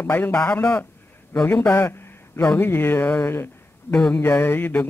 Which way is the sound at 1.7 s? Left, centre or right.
Left.